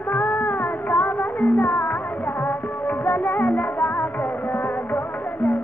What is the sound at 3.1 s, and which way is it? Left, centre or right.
Music, left.